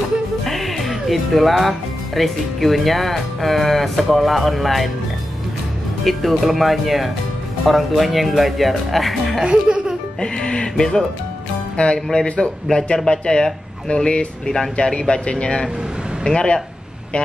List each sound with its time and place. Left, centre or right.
0.5 s speech: centre
6.0 s speech: centre
9.4 s speech: centre
10.2 s music: left